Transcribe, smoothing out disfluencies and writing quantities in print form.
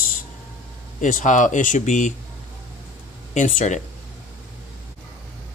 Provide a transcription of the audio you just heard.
Is how it should be inserted.